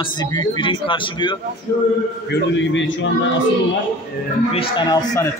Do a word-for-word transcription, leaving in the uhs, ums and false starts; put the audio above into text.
Sizi büyük bir ring karşılıyor. Gördüğünüz gibi şu anda asılı var. beş tane altı tane.